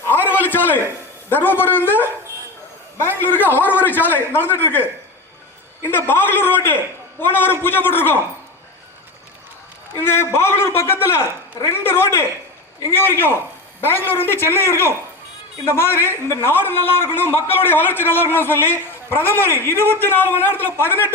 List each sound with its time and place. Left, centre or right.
0.0 s a sound: left
1.3 s a man's voice: left
3.2 s a man's voice: left
10.1 s a man's voice: left